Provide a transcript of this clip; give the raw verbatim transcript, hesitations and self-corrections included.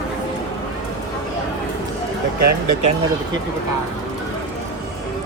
The Gang The Gang เราจะไปคีบตุ๊กตา